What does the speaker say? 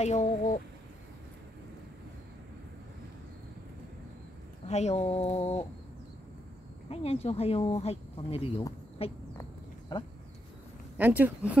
はよう。おはよう。はい、にゃんちゅうおはよう。はい、飛んでるよ。はい。あら、にゃんちゅう。